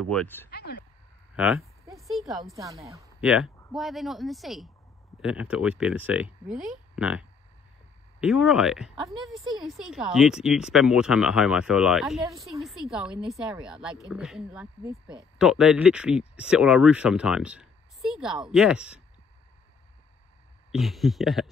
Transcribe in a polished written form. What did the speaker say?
The woods. Hang on. Huh? There's seagulls down there. Yeah. Why are they not in the sea? They don't have to always be in the sea. Really? No. Are you all right? I've never seen a seagull. You need to spend more time at home, I feel like. I've never seen a seagull in this area, like in like this bit. Dot, they literally sit on our roof sometimes. Seagulls? Yes. Yes.